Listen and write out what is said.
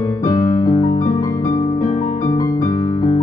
(no speech)